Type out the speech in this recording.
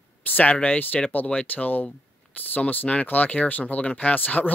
Saturday, stayed up all the way till it's almost 9 o'clock here, so I'm probably going to pass out.